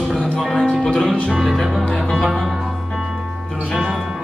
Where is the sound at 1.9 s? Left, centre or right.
Centre.